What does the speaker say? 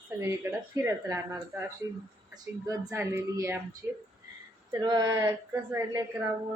सगळीकडं फिरत राहणार. तर अशी अशी गत झालेली आहे आमची. तर कसं आहे, लेकरामुळं.